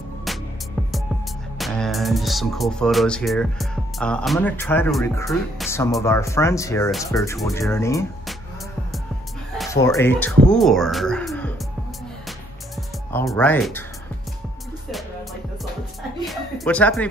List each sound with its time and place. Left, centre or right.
1.6 s speech: centre
9.6 s speech: centre
12.3 s music: centre
16.3 s music: centre